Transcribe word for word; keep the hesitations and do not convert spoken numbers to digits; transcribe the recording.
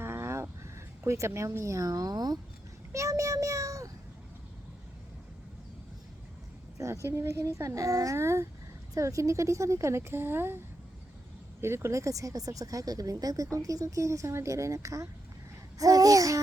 า คุยกับแมวเหมียว แมวแมวแมว สำหรับคลิปนี้ไว้แค่นี้ก่อนนะ สำหรับคลิปนี้ก็ดีแค่นี้ก่อนนะคะ อย่าลืมกดไลค์กดแชร์กด subscribe กดกระดิ่งตั้งเตือนกุ้งกิ้งกุ้งกิ้งให้ช่องนาเดียด้วยนะคะ สวัสดีค่ะ